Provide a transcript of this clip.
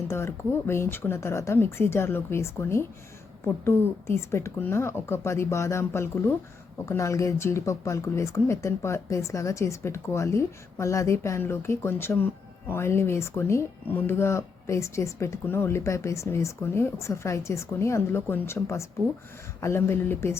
వరకు వేయించుకున్న తర్వాత మిక్సీ జార్లోకి వేసుకొని పొట్టు తీసి పెట్టుకున్న ఒక 10 బాదాం పలుకులు, ఒక 4-5 జీడిపప్పు పలుకులు వేసుకుని మెత్తని పేస్ట్ లాగా చేసి పెట్టుకోవాలి. మళ్ళీ అదే ప్యాన్లోకి కొంచెం ఆయిల్ని వేసుకొని ముందుగా పేస్ట్ చేసి పెట్టుకున్న ఉల్లిపాయ పేస్ట్ని వేసుకొని ఒకసారి ఫ్రై చేసుకొని అందులో కొంచెం పసుపు, అల్లం వెల్లుల్లి పేస్ట్.